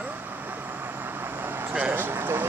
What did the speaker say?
Okay.